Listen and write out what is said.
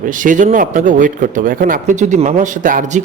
সেজন্য আপনাকে ওয়েট করতে হবে। এখন আপনি যদি মামার সাথে আর্জি